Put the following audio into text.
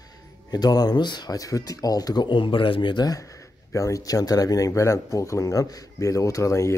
Dalanimiz aytib o'tdik, 6 ga 11 razmerda. Bu yoqni ikki yon tarafidan baland pol qilingan. Bu yerda o'tiradigan yer.